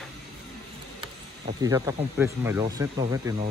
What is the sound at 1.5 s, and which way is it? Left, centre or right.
Speech, centre.